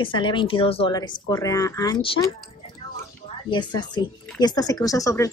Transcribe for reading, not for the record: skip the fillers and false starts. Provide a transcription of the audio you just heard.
Que sale a $22, correa ancha. Y es así. Y esta se cruza sobre el